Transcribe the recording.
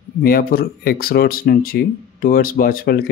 Miyapur X roads నుంచి towards బాచుపల్లికి.